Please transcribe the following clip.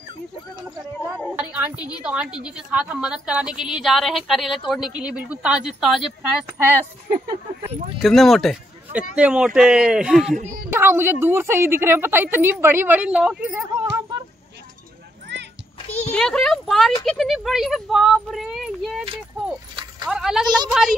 हमारी आंटी जी, तो आंटी जी के साथ हम मदद कराने के लिए जा रहे हैं करेले तोड़ने के लिए, बिल्कुल ताजे ताजे फ्रेश फ्रेश। कितने मोटे? इतने मोटे। हाँ मुझे दूर से ही दिख रहे हैं, पता इतनी बड़ी बड़ी लौकी देखो वहां पर, देख रहे हो बारी कितनी बड़ी है, बाप रे। ये देखो, और अलग अलग बारी।